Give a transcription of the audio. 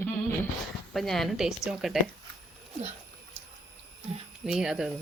അപ്പം ഞാനും ടേസ്റ്റ് നോക്കട്ടെ. നീ അത്.